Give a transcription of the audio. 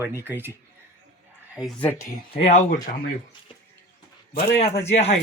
काही ते जठे हे अवघड काम आहे. बरं आहे आता जे आहे.